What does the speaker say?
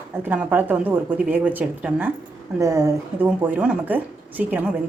அதுக்கு நம்ம பழத்தை வந்து ஒரு கொதி வேக வச்சு எடுத்துட்டோம்னா அந்த இதுவும் போயிடும், நமக்கு சீக்கிரமாக வெந்து.